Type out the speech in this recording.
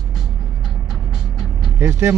Este